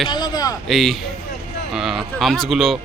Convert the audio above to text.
এই হাম্পসগুলো।